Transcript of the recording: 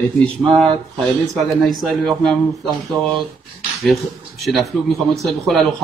את נשמת חיילי צבא הגנה לישראל ולוחמי המפלגות שנפלו במלחמות ישראל וכל הלוחמים.